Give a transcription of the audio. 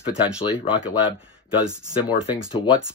Potentially. Rocket Lab does similar things to what